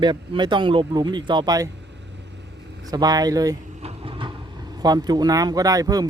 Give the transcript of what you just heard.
แบบไม่ต้องหลบหลุมอีกต่อไป สบายเลย ความจุน้ำก็ได้เพิ่ม